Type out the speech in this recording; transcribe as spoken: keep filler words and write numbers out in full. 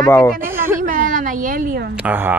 Tenés la misma edad de la Nayeli. Ajá.